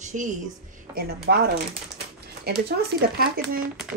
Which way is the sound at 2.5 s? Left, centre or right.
Right.